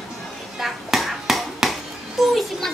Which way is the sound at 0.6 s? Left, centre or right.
Centre.